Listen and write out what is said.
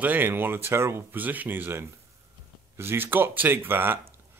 Day and what a terrible position he's in. Because he's got to take that.